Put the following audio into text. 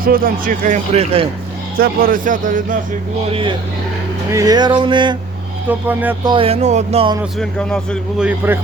Що там чихаємо, прихаємо? Це поросята від нашої Глорії Мігеровни. Хто пам'ятає, ну одна воно свинка в нас щось було і.